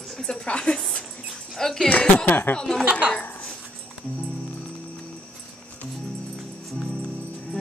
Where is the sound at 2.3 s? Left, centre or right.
Left.